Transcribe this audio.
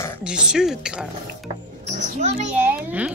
Du sucre. Du miel.